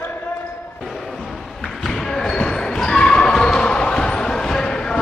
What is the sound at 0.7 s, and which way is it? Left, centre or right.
Basketball bounce, centre.